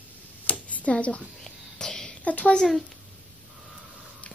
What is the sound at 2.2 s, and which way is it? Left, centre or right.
Speech, left.